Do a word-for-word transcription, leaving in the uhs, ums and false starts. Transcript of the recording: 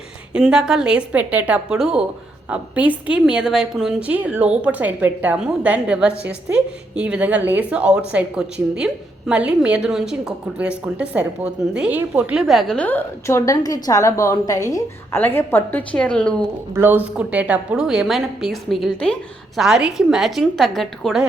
ఇందాక లేస్ పెట్టేటప్పుడు పీస్కి మీద వైపు నుంచి లోపల సైడ్ పెట్టాము. దాన్ని రివర్స్ చేస్తే ఈ విధంగా లేస్ అవుట్ సైడ్కి వచ్చింది. మళ్ళీ మీద నుంచి ఇంకొక కుట్టు వేసుకుంటే సరిపోతుంది. ఈ పొట్లు బ్యాగులు చూడడానికి చాలా బాగుంటాయి. అలాగే పట్టు చీరలు బ్లౌజ్ కుట్టేటప్పుడు ఏమైనా పీస్ మిగిలితే శారీకి మ్యాచింగ్ తగ్గట్టు కూడా.